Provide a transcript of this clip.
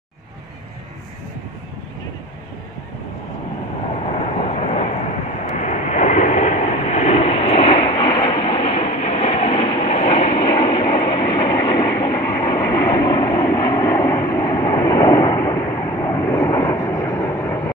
(no speech)